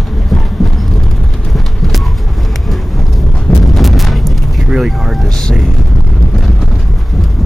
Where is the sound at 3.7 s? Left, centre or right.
Centre.